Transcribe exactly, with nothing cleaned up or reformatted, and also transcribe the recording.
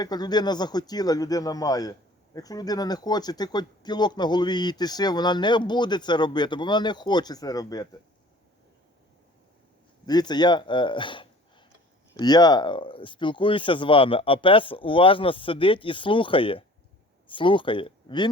Людина захотіла, людина має. Якщо людина не хоче, ти хоч кілок на голові їй тиши, вона не буде це робити, бо вона не хоче це робити. Дивіться, я, е, я спілкуюся з вами, а пес уважно сидить і слухає. Слухає. Він.